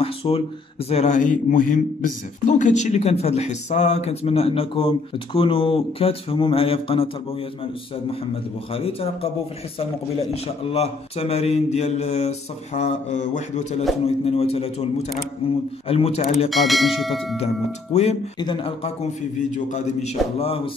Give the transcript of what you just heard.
محصول زراعي مهم بزاف. Donc هادشي اللي كان في هذه الحصة، كنتمنى انكم تكونوا كتفهموا معايا في قناة تربويات مع الأستاذ محمد البخاري. ترقبوا في الحصة المقبلة ان شاء الله تمارين ديال الصفحة 31 و 32 المتعلقة بانشطه الدعم والتقويم. إذا ألقاكم في فيديو قادم ان شاء الله.